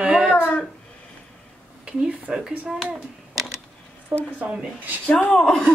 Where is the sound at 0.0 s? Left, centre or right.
Centre.